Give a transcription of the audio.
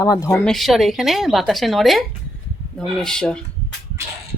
আমার ধর্মেশ্বর এখানে বাতাসে নড়ে, ধর্মেশ্বর।